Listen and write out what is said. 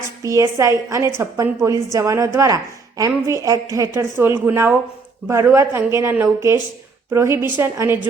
PSI અને 56 police જવાનો દ્વારા એમવી એક્ટ હેઠળ 16 ગુનાઓ, ભરુઆત અંગેના 9 કેસ, પ્રોહિબિશન અને